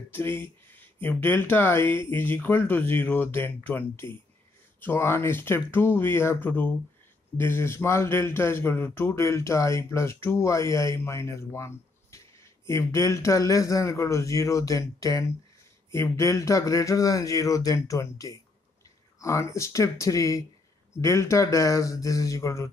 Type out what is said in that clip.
3. If delta I is equal to 0, then 20. So on step 2 we have to do this is small delta is equal to 2 delta I plus 2II minus 1. If delta less than or equal to 0, then 10. If delta greater than 0, then 20. On step 3, delta dash, this is equal to